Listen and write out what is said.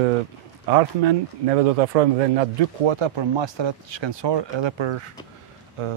Ardhmen, neve do të ofrojmë dhe nga dy kuota për masterat shkencor edhe për.